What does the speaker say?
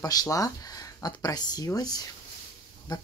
Пошла, отпросилась.